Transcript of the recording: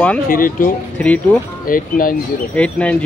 1 32 32 890 890।